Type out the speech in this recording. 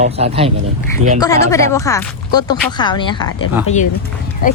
ภาษาไทยก็ได้เรียน กดถ่ายรูปไปได้บ่ค่ะ กดตรงขาวๆเนี่ยค่ะ เดี๋ยวหนูไปยืน